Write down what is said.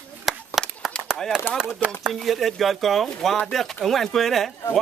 Aya dano gudong cing it Edgar kong, wang adek angwen kwene.